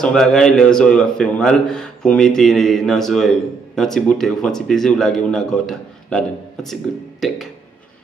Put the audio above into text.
Son bagay lè zòrèy ou ap fè w mal pou w mete nan zòrèy ou, nan ti boutèy ou fè yon ti peze ou lage una gota ladan l. Yon ti gout tèk.